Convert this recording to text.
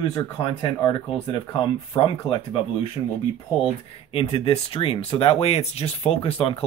Or content articles that have come from Collective Evolution will be pulled into this stream. So that way it's just focused on